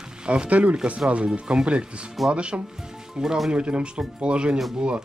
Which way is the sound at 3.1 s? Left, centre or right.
Centre.